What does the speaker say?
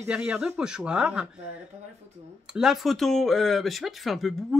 Derrière de pochoir. Ouais, bah, elle a pas mal la photo. Hein. La photo, je sais pas, tu fais un peu boubou.